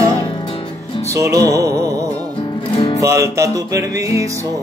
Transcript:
Solo falta tu permiso.